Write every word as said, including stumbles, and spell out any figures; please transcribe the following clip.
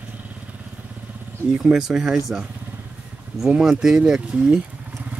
E começou a enraizar. Vou manter ele aqui.